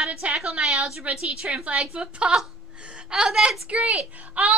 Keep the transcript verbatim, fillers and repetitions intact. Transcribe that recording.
How to tackle my algebra teacher in flag football. Oh, that's great. All